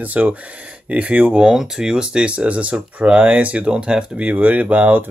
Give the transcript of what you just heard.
So if you want to use this as a surprise, you don't have to be worried about.